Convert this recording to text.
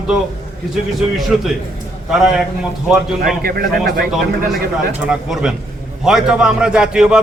কিছু কিছু ইস্যুতে তারা একমত হওয়ার জন্য সমস্ত দলগুলোর সাথে আলোচনা করবেন। হয়তোবা আমরা জাতীয়ভাবে।